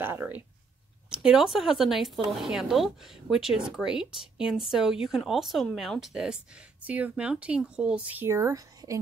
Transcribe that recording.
battery. It also has a nice little handle, which is great. And so you can also mount this. So you have mounting holes here and